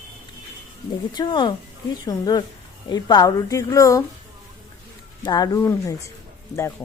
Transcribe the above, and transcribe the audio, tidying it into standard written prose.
দেখেছো কি সুন্দর এই পাউরুটিগুলো, দারুণ হয়েছে দেখো।